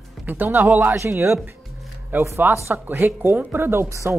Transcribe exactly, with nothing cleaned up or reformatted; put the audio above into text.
Então, na rolagem up, eu faço a recompra da opção.